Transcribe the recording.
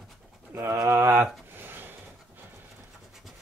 Ah.